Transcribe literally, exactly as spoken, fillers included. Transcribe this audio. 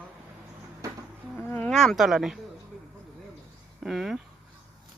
อืมงามตัวละนี่ อืม